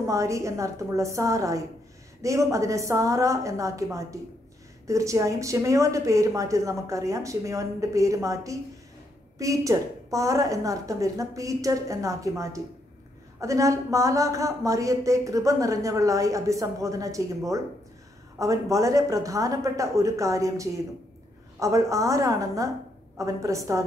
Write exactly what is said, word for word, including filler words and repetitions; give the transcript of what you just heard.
കുമാരി എന്നർത്ഥമുള്ള സാറായി. ദൈവം അതിനെ സാറ എന്നാക്കി മാറ്റി. തീർച്ചയായും ശിമയോന്റെ പേര് മാറ്റിയത് നമുക്കറിയാം. ശിമയോന്റെ പേര് മാറ്റി പീറ്റർ, പാറ എന്നർത്ഥം വരുന്ന പീറ്റർ എന്നാക്കി മാറ്റി. അതിനാൽ മാലാഖ മറിയത്തെ കൃപ നിറഞ്ഞവളായി അഭിസംബോധന ചെയ്യുമ്പോൾ അവൻ വളരെ പ്രധാനപ്പെട്ട ഒരു കാര്യം ചെയ്യുന്നു. അവൾ ആരാണെന്ന് അവൻ പ്രസ്താവിക്കുന്നു.